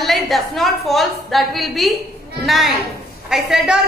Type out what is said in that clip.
Sunlight does not fall, that will be night. I said or